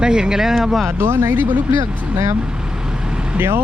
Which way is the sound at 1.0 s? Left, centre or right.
Right.